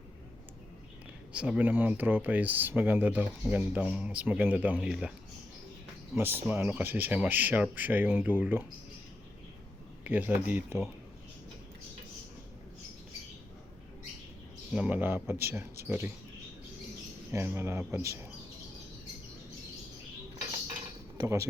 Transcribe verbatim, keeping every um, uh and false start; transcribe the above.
Sabi ng mga tropa is maganda daw, magandang, mas maganda daw ang hila. Mas maano kasi siya, mas sharp siya yung dulo kaysa dito na malapad siya. Sorry. Yan, malapad siya. Ito kasi.